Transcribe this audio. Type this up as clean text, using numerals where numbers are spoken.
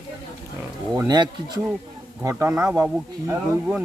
অনেক কিছু ঘটনা বাবু, কি কইব।